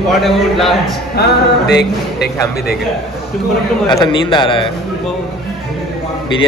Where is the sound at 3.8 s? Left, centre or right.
Centre.